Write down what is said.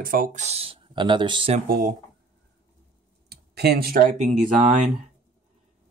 Folks, another simple pinstriping design.